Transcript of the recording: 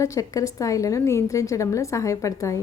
చక్కెర స్థాయిలను నియంత్రించడంలో సహాయపడతాయి.